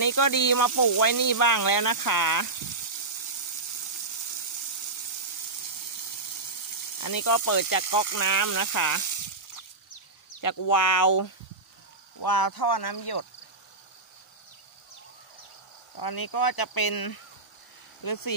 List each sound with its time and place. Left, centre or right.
0.0 s speech: left
7.0 s speech: left
10.4 s speech: left
16.0 s speech: left